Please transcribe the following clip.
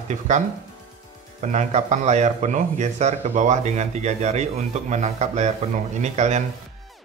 Aktifkan penangkapan layar penuh, geser ke bawah dengan 3 jari untuk menangkap layar penuh. Ini kalian